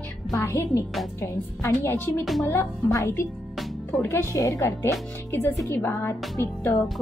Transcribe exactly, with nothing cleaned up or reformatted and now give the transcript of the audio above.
बाहेर निघतात फ्रेंड्स. आणि याची मी तुम्हाला माहिती थोडक्यात शेअर करते की जसं की वात, पित्त.